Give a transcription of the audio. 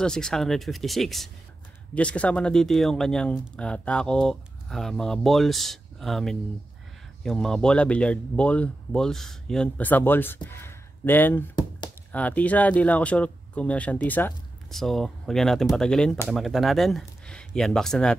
656. Just kasama na dito yung kanyang tako, mga balls, I mean, yung mga bola, billiard ball, balls, yun, basta balls. Then, tisa, di lang ako sure kung meron siyang tisa. So, huwag na natin patagalin para makita natin. Yan, box na natin.